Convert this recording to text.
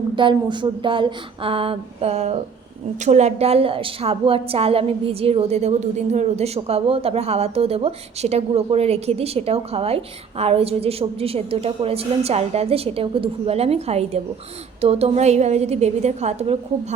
ডাল, মুসুর ডাল, ছোলার ডাল, সাবু আর চাল আমি ভিজিয়ে রোদে দেবো, দুদিন ধরে রোদে শোকাবো, তারপরে হাওয়াতেও দেবো, সেটা গুঁড়ো করে রেখে দিই, সেটাও খাওয়াই। আর ওই যে সবজি সেদ্ধটা করেছিলাম চাল ডাল দিয়ে, সেটা ওকে দুপুরবেলা আমি খাইয়ে দেবো। তো তোমরা এইভাবে যদি বেবিদের খাওয়াতে পারো খুব।